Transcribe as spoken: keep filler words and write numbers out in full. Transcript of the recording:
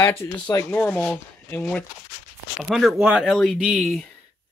Latch it just like normal, and with a hundred watt L E D,